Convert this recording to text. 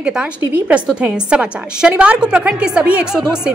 Geetansh TV प्रस्तुत हैं समाचार। शनिवार को प्रखंड के सभी 102।